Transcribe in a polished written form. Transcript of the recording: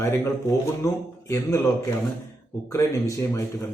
കാര്യങ്ങൾ പോകുന്നു എന്നുള്ളതൊക്കെയാണ് ഉക്രൈൻ വിഷയമായിട്ട്.